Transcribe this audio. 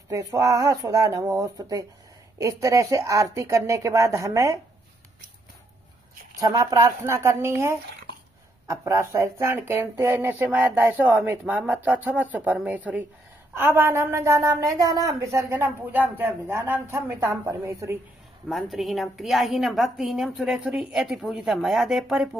स्वाहा स्वधा नमोस्तुते। इस तरह से आरती करने के बाद हमें क्षमा प्रार्थना करनी है। अपराध सहस्राणि से मैं दासो अमित मत क्षमस्व परमेश्वरी। आवाहनम न जानाम न जानाम विसर्जनम पूजाम च न जानाम क्षम्यताम परमेश्वरी। मंत्रहीनम क्रियाहीनम भक्तिहीनम सुरेश्वरी एति पूजितम मया देव परिपूर्ण।